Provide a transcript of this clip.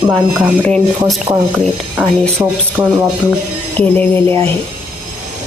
बांधकाम reinforced concrete आणि soapstone वापरून केले गेले आहे.